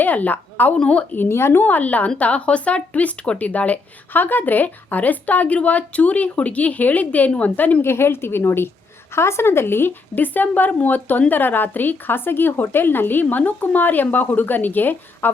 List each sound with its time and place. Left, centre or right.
0.0 s a woman's voice: left
0.8 s speech: centre
1.1 s speech: left
1.6 s speech: left
7.9 s speech: left